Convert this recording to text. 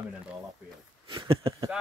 Tuo lapio.